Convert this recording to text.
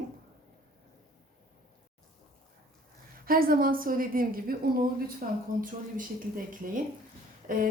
Her zaman söylediğim gibi unu lütfen kontrollü bir şekilde ekleyin.